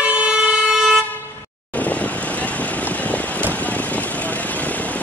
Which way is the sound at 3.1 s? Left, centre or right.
Left.